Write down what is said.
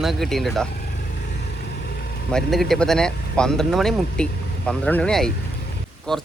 കിട്ടിയിട്ടുണ്ട് കേട്ടോ. മരുന്ന് കിട്ടിയപ്പോൾ തന്നെ 12 മണി മുട്ടി, 12 മണിയായി.